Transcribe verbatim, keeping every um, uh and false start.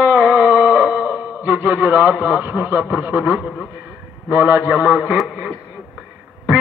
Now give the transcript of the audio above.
جي جي اڄ رات مخصوص آ پرسو ڏيو مولا جي امان کي۔